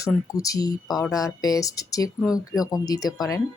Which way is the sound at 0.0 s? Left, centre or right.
Centre.